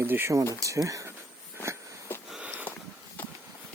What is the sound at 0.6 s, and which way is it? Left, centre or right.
Speech, right.